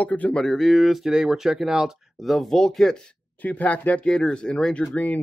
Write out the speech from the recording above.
Welcome to Muddy Reviews. Today we're checking out the Vulkit 2-pack neck gaiters in Ranger Green.